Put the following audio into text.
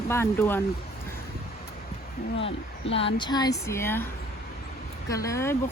บ้านด่วน ว่าหลานชายเสีย ก็เลยบ่